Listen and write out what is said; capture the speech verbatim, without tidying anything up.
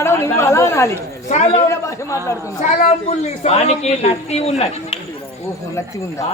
నువ్వు అలా అనాలి. వేరే భాష మాట్లాడుతున్నా. సలాం బుల్లి. వానికి నత్తి ఉన్నది. ఓహో, నత్తి ఉందా?